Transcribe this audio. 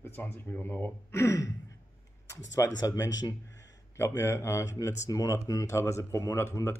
Bis 20 Millionen Euro. Das zweite ist halt Menschen. Glaub mir, ich habe in den letzten Monaten teilweise pro Monat 100